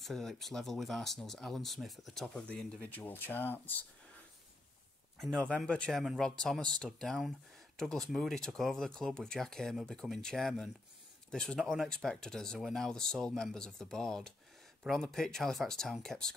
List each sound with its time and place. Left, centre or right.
0.0 s speech: centre
2.2 s speech: centre
5.7 s speech: centre